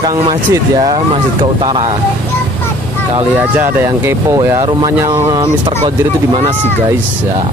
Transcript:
Masjid ya, masjid ke utara. Kali aja ada yang kepo ya, rumahnya Mr. Kodir itu di mana sih guys ya.